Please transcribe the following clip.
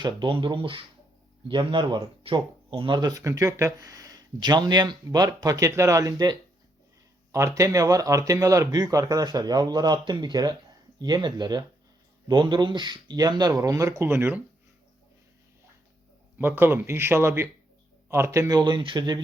Dondurulmuş yemler var. Çok. Onlarda sıkıntı yok da. Canlı yem var. Paketler halinde Artemia var. Artemialar büyük arkadaşlar. Yavrulara attım bir kere. Yemediler ya. Dondurulmuş yemler var. Onları kullanıyorum. Bakalım. İnşallah bir Artemia olayını çözebiliriz.